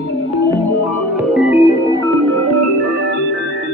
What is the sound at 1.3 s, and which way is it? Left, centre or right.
Music, centre.